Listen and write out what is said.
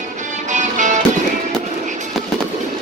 (no speech)